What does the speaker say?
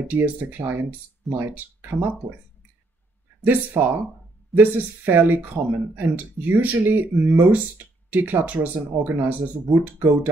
Ideas the clients might come up with. This far, this is fairly common, and usually most declutterers and organizers would go